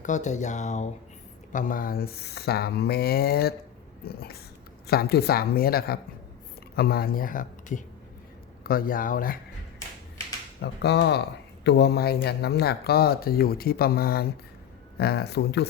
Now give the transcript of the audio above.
ก็จะยาวประมาณ 3 เมตร 3.3 เมตรอะครับ ประมาณนี้ครับที่ก็ยาวนะ แล้วก็ตัวไมค์เนี่ยน้ำหนักก็จะอยู่ที่ประมาณ